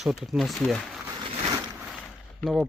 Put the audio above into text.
Що тут у нас є? Нова.